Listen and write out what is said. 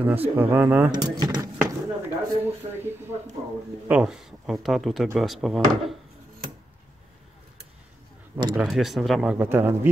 Spawana. O, ta tutaj była spawana. Dobra, jestem w ramach weteran.